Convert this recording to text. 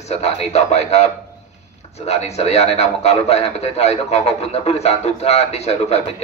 สถานีต่อไปครับ สถานีศาลายาในนามของการรถไฟแห่งประเทศไทยต้องขอขอบคุณท่านผู้โดยสารทุกท่านที่ใช้รถไฟเป็น